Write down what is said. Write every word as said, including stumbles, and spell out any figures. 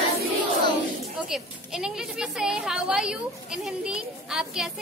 Okay. In English we say how are you? In Hindi आप कैसे?